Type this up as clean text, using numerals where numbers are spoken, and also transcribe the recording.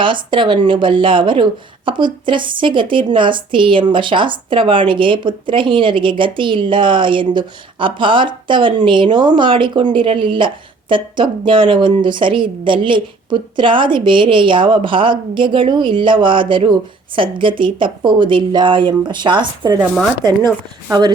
ಶಾಸ್ತ್ರವನ್ನು ಬಲ್ಲ ಅವರು ಅಪುತ್ರಸ್ಯ ಗತಿರ್ನಾಸ್ತಿ ಎಂಬ ಶಾಸ್ತ್ರವಾಣಿಗೆ ಪುತ್ರಹೀನರಿಗೆ ಗತಿಯಿಲ್ಲ ಎಂದು ಅಪಾರ್ಥವನ್ನೇನೋ ಮಾಡಿಕೊಂಡಿರಲಿಲ್ಲ. ತತ್ವಜ್ಞಾನವೊಂದು ಸರಿಯಿದ್ದಲ್ಲಿ ಪುತ್ರಾದಿ ಬೇರೆ ಯಾವ ಭಾಗ್ಯಗಳೂ ಇಲ್ಲವಾದರೂ ಸದ್ಗತಿ ತಪ್ಪುವುದಿಲ್ಲ ಎಂಬ ಶಾಸ್ತ್ರದ ಮಾತನ್ನು ಅವರು.